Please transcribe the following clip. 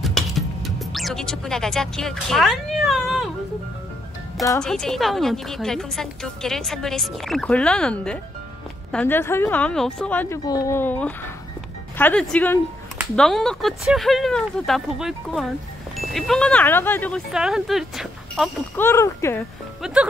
조기 축구 나가자. 키읔 키읔. 아니야 무슨. 나 JJ 헌팅당하면 바보냥님이 어떡하지? 별풍선 2개를 선물했습니다. 좀 곤란한데? 남자 사귈 마음이 없어가지고. 다들 지금 넋 놓고 침 흘리면서 나 보고 있구만. 이쁜 거는 알아가지고 사람들이 참, 아, 부끄럽게. 왜 또.